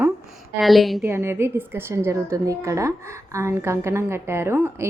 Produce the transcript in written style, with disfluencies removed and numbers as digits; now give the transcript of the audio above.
ఏంటి అనేది డిస్కషన్ జరుగుతుంది ఇక్కడ. అండ్ కంకణం కట్టారు.